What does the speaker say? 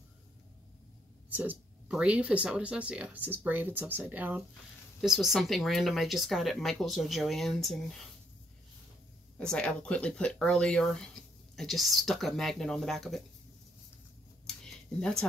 It says Brave. Is that what it says? Yeah, it says Brave. It's upside down. This was something random I just got at Michael's or Joann's, and as I eloquently put earlier, I just stuck a magnet on the back of it. And that's how